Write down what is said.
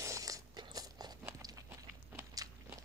(no speech)